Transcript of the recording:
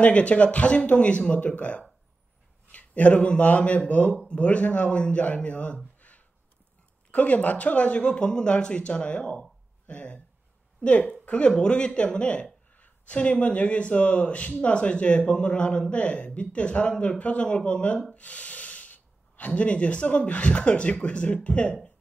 만약에 제가 타심통이 있으면 어떨까요? 여러분 마음에 뭘 생각하고 있는지 알면 거기에 맞춰가지고 법문도 할 수 있잖아요. 예. 근데 그게 모르기 때문에 스님은 여기서 신나서 이제 법문을 하는데 밑에 사람들 표정을 보면 완전히 이제 썩은 표정을 짓고 있을 때.